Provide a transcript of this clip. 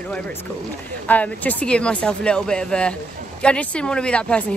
Whatever it's called, just to give myself a little bit of a, I just didn't want to be that person.